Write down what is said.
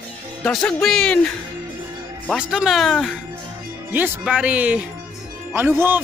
दर्शकवृन्द, वास्तवमा यसबारे अनुभव।